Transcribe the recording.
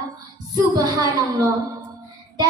Subhanallah.